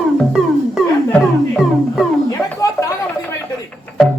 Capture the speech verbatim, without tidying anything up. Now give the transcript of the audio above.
எனக்கோ தாகம் அதிகமாயிட்டது.